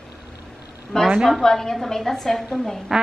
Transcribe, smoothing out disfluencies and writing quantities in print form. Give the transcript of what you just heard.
Mas com a toalhinha também dá certo também.